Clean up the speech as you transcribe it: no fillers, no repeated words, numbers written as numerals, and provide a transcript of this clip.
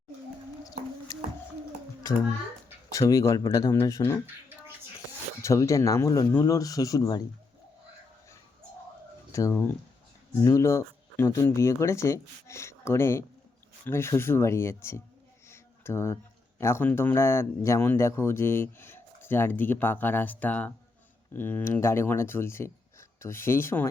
তো ছবি গল্পটা তোমরা শোনো। ছবিটার নাম হলো নুলোর শ্বশুর বাড়ি। তো নুলো নতুন বিয়ে করেছে, করে শ্বশুর বাড়ি যাচ্ছে। তো এখন তোমরা যেমন দেখো যে চারদিকে পাকা রাস্তা, গাড়ি ঘোড়া চলছে, তো সেই সময়।